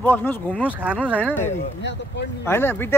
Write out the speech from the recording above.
बस्नुहोस्, घुम्नुहोस्, खानुहोस्, होइन? होइन।